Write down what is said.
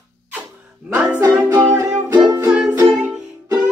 Mas agora eu vou fazer.